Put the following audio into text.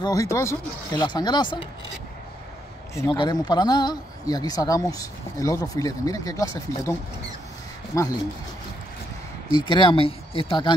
Rojito eso, que es la sangrasa, que no queremos para nada. Y aquí sacamos el otro filete. Miren qué clase de filetón más lindo. Y créanme, esta carne.